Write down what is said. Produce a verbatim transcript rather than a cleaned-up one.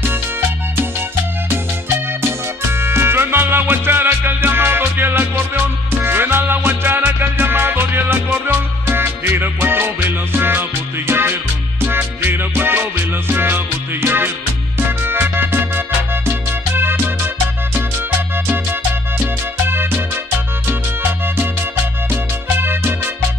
Suena la guacharaca, el llamador y el acordeón. Suena la guacharaca, el llamador y el acordeón. Negra cuatro velas, una botella de ron. Negra cuatro velas, una botella de ron.